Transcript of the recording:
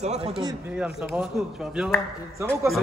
Ça va tranquille? Myriam, ça va? Tu vas bien? Ça va ou quoi?